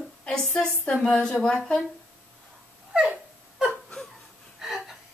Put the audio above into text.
Is this the murder weapon?